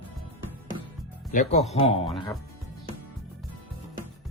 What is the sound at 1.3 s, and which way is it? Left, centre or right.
Speech, centre.